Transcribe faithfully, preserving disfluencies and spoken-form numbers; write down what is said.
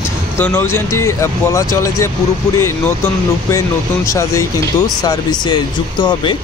তো নৌযানটি বলা চলে যে পুরোপুরি নতুন রূপে নতুন সাজেই কিন্তু সার্ভিসে যুক্ত হবে।